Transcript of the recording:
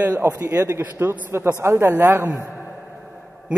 Auf die Erde gestürzt wird, dass all der Lärm.